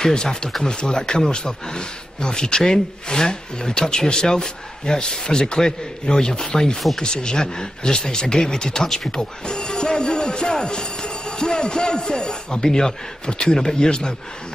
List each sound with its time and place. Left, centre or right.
0.0 s speech: left
8.8 s speech: centre
9.5 s speech: left